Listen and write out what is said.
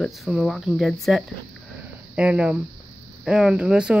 It's from the Walking Dead set. And this